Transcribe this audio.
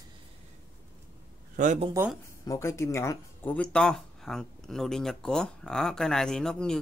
Rồi 44, một cái kim nhọn của Victor, hàng nội địa Nhật cổ. Đó, cái này thì nó cũng như.